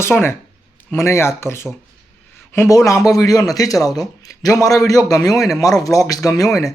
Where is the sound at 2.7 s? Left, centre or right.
Left.